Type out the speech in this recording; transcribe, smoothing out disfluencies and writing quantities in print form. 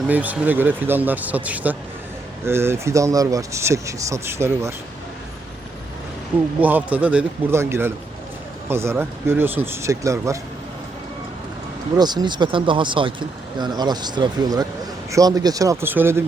Mevsimine göre fidanlar satışta. Fidanlar var, çiçek satışları var. Bu haftada dedik buradan girelim pazara. Görüyorsunuz çiçekler var. Burası nispeten daha sakin. Yani araç trafiği olarak. Şu anda geçen hafta söylediğim